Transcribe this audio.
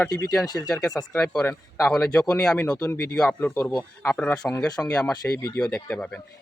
TV10 শিলচরকে subscribe করেন, তাহলে যখনই আমি নতুন ভিডিও আপলোড করব, আপনারা সঙ্গে সঙ্গে আমার সেই ভিডিও দেখতে পাবেন।